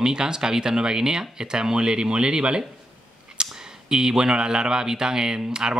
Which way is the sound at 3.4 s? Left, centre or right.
Right.